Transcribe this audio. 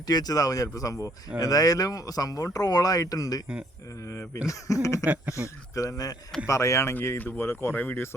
വെച്ചതാവും ചിലപ്പോ സംഭവം. എന്തായാലും സംഭവം ട്രോളായിട്ടുണ്ട്. പിന്നെ തന്നെ പറയുകയാണെങ്കിൽ ഇതുപോലെ കുറെ വീഡിയോസ്.